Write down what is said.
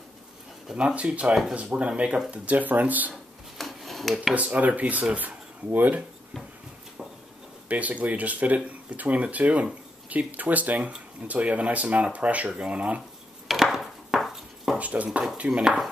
But not too tight, because we're going to make up the difference with this other piece of wood. Basically, you just fit it between the two and keep twisting until you have a nice amount of pressure going on, which doesn't take too many